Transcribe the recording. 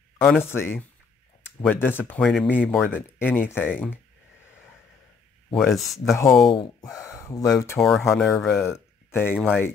Honestly, what disappointed me more than anything was the whole Lotor Honerva thing. Like,